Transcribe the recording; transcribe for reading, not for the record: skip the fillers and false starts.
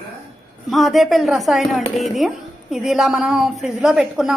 మాదేపల్లి రసాయనం అండి ఇది. ఇది ఇలా మనం ఫ్రిడ్జ్లో పెట్టుకున్నాం.